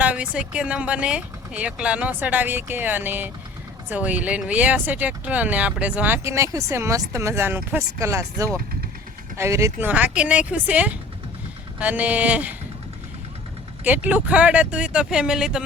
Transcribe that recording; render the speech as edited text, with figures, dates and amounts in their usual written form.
ચડાવી શકીએ ન બને, એકલા ન ચડાવીએ કે. અને જો એ લઈને એ હશે ટ્રેક્ટર અને આપણે જો હાંકી નાખ્યું છે મસ્ત મજાનું ફર્સ્ટ ક્લાસ. જુઓ, આવી રીતનું હાંકી નાખ્યું છે. અને કેટલું ખડ હતું એ તો ફેમિલી તમને.